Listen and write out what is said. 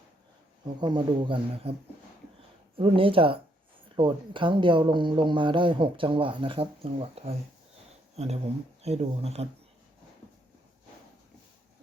เราก็มาดูกันนะครับ รุ่นนี้จะโหลดครั้งเดียวลงมาได้ 6 จังหวะนะครับ จังหวะไทย เดี๋ยวผมให้ดูนะครับ